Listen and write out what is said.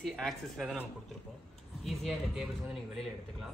ஆக்சஸில் தான் நம்ம கொடுத்துருப்போம். ஈஸியாக இந்த டேபிள்ஸ் வந்து நீங்கள் வெளியில் எடுத்துக்கலாம்.